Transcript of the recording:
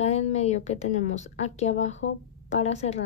De en medio que tenemos aquí abajo para cerrar.